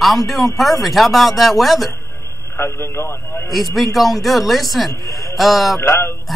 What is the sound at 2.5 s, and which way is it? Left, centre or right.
Speech, left.